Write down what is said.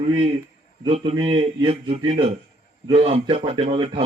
पूर्वी जो तुम्ही एकजुटीनं जो आमच्या पाठीमागे ठाम.